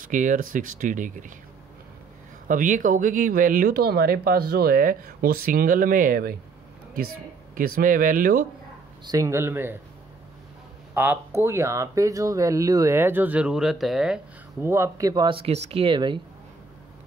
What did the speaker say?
Square 60 degree. अब ये कहोगे कि वैल्यू तो हमारे पास जो है वो सिंगल में है भाई, किस किस में वैल्यू? सिंगल में है। आपको यहाँ पे जो वैल्यू है, जो ज़रूरत है, वो आपके पास किसकी है भाई?